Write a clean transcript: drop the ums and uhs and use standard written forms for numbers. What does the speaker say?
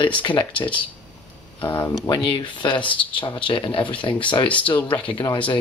It's connected when you first charge it and everything, so it's still recognising.